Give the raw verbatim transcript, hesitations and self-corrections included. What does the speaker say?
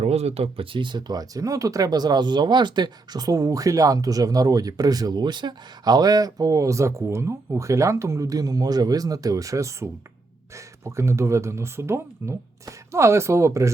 Розвиток по цій ситуації. Ну, тут треба зразу зауважити, що слово "ухилянт" уже в народі прижилося, але по закону ухилянтом людину може визнати лише суд. Поки не доведено судом, ну, ну але слово прижилося.